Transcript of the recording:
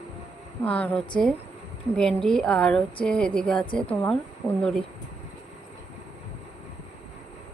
আর হচ্ছে ভেন্ডি, আর হচ্ছে এদিকে আছে তোমার কুন্দরি।